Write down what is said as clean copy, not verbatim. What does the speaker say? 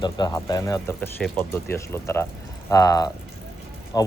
দরকার, হাতায় নেওয়ার দরকার, সেই পদ্ধতি আসলে তারা।